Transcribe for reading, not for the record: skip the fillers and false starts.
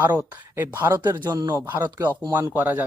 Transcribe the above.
এই ভারতের জন্য ভারতকে অপমান করা যাবে।